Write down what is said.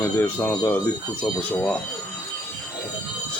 ದೇವಸ್ಥಾನದ ಅಧಿಕೃತ ಬಸವ.